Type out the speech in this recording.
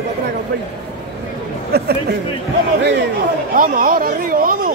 Vamos ahora, Río, vamos.